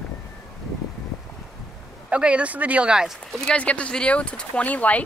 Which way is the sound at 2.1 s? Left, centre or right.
Centre.